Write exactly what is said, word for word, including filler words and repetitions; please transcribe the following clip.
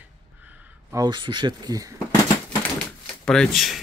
A už sú všetky preč.